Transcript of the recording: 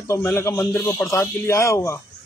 तो मैंने कहा मंदिर पर प्रसाद के लिए आया होगा।